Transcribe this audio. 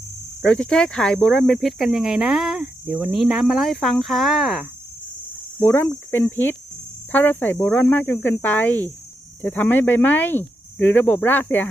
เราจะแก้ไขโบรอนเป็นพิษกันยังไงนะ เดี๋ยววันนี้น้ำมาเล่าให้ฟังค่ะ โบรอนเป็นพิษ ถ้าเราใส่โบรอนมากจนเกินไป จะทำให้ใบไหม้หรือระบบรากเสีย